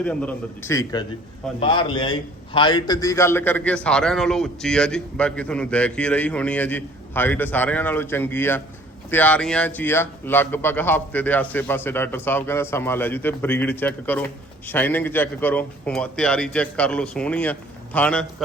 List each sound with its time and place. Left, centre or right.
0.0 s a man's voice: centre